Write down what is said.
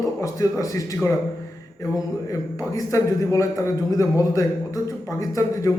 অস্থিরতা সৃষ্টি করা। এবং পাকিস্তান যদি বলা হয় তারা জঙ্গিদের মদত দেয়, অথচ পাকিস্তান যে জঙ্গি।